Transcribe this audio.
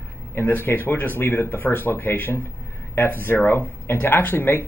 In this case, we'll just leave it at the first location, F0. And to actually make